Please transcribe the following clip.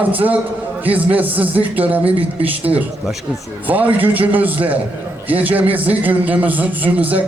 Artık hizmetsizlik dönemi bitmiştir. Var gücümüzle gecemizi gündüzümüze.